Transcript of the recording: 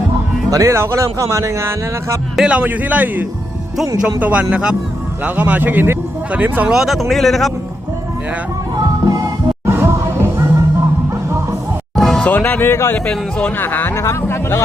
ตอนนี้เราก็เริ่มเข้ามาในงานแล้วนะครับนี่เรามาอยู่ที่ไร่ทุ่งชมตะวันนะครับ เราก็มาเช็คอินที่สนิมสองล้อตรงนี้เลยนะครับ เนี่ยฮะ โซนด้านนี้ก็จะเป็นโซนอาหารนะครับแล้วก็